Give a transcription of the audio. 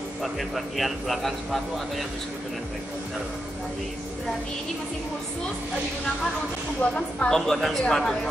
bagian-bagian belakang sepatu atau yang disebut dengan back quarter. Berarti ini mesin khusus digunakan untuk pembuatan sepatu. Pembuatan sepatu.